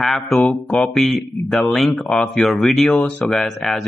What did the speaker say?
Have to copy the link of your video. So guys, as